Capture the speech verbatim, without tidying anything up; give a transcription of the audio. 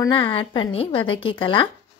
ஒன்றா ஆட் பண்ணி வதக்கிக்கலாம்.